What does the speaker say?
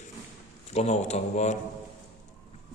Qonaq otağı var.